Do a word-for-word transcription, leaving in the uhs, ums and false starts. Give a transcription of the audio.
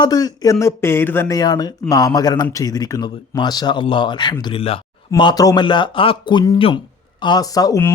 എന്ന് പേര് തന്നെയാണ് നാമകരണം ചെയ്തിരിക്കുന്നത്. മാഷാ അള്ളാ, അൽഹംദുലില്ലാ. മാത്രവുമല്ല, ആ കുഞ്ഞും ആ സ.